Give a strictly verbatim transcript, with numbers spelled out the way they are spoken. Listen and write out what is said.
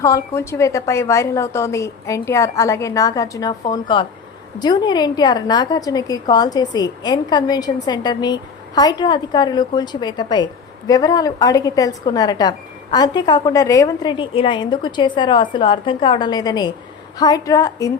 Hall కూల్చివేతపై viral అవుతోంది ఎన్టీఆర్ అలాగే Nagarjuna phone call. Junior NTR నాగార్జునకి call చేసి ఎన్ కన్వెన్షన్ సెంటర్ని హైడ్రా అధికారులు కూల్చివేతపై వివరాలు అడిగి తెలుసుకున్నారట. అంతేకాకుండా రేవంత్ రెడ్డి ఇలా ఎందుకు చేశారో అసలు అర్థం కావడం లేదని హైడ్రా.